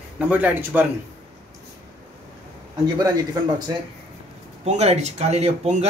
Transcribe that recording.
நம்ம வீட்டில் அடிச்சு பாருங்கள். 5 பேர் 5 டிஃபன் பாக்ஸு. பொங்கல் அடிச்சு காலையிலேயே பொங்கல்.